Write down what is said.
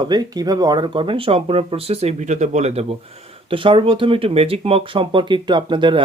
হবে, কিভাবে অর্ডার করবেন সম্পূর্ণ প্রসেস এই ভিডিওতে বলে দেব। তো সর্বপ্রথম একটু ম্যাজিক মগ সম্পর্কে একটু আপনাদের